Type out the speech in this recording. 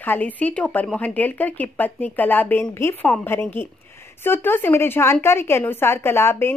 खाली सीटों पर मोहन डेलकर की पत्नी कलाबेन भी फॉर्म भरेंगी। सूत्रों से मिली जानकारी के अनुसार कलाबेन